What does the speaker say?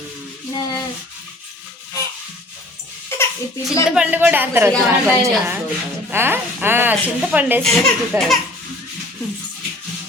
చింతపండు కూడా వేస్తారు వదినా కొంచెం. చింతపండు వేసి కూడా ఉతుకుతారు.